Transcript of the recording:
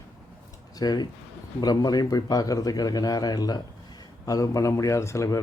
சரி, பிரம்மரையும் போய் பார்க்குறதுக்கு எனக்கு நேரம் இல்லை, அதுவும் பண்ண முடியாத சில பேர்.